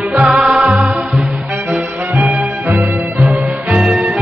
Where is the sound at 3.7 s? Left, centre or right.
Centre.